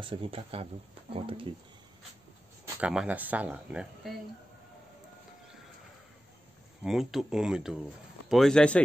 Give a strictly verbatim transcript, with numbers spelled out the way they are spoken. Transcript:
Você vir pra cá, viu? Por conta que ficar mais na sala, né? É. Muito úmido. Pois é isso aí.